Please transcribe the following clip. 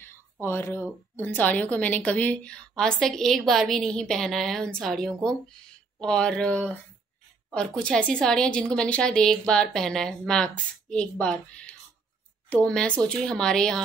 और उन साड़ियों को मैंने कभी आज तक एक बार भी नहीं पहना है उन साड़ियों को। और कुछ ऐसी साड़ियाँ जिनको मैंने शायद एक बार पहना है, मैक्स एक बार। तो मैं सोच रही हूँ हमारे यहाँ।